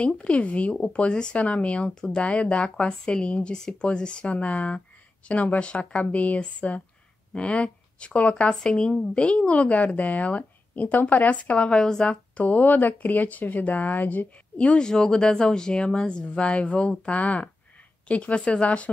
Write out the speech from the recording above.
Sempre viu o posicionamento da Edá com a Celine de se posicionar, de não baixar a cabeça, né? De colocar a Celine bem no lugar dela. Então parece que ela vai usar toda a criatividade e o jogo das algemas vai voltar. O que que vocês acham?